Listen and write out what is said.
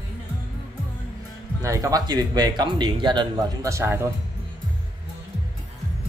Này các bác chỉ việc về cắm điện gia đình và chúng ta xài thôi.